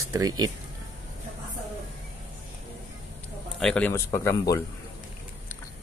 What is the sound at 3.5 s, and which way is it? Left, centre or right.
Speech, centre.